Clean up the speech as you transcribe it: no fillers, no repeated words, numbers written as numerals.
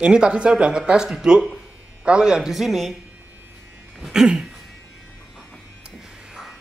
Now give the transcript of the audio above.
Ini tadi saya udah ngetes duduk. Kalau yang di sini.